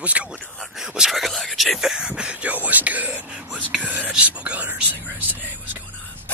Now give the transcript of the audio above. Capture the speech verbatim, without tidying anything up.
What's going on? What's cracking like a J-Fam? Yo, what's good? What's good? I just smoked a hundred cigarettes today. What's going on?